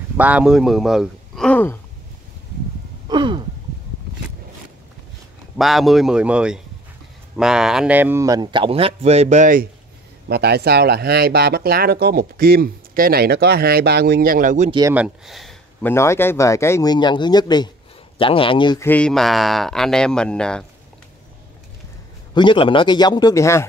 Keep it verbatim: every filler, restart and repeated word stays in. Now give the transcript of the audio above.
ba mươi mười mười ba mươi mười mười mà anh em mình cộng hát vê bê, mà tại sao là hai ba mắt lá nó có một kim? Cái này nó có hai ba nguyên nhân là quý anh chị em mình. Mình nói cái về cái nguyên nhân thứ nhất đi. Chẳng hạn như khi mà anh em mình, thứ nhất là mình nói cái giống trước đi ha.